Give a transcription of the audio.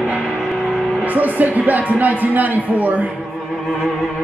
So let's take you back to 1994.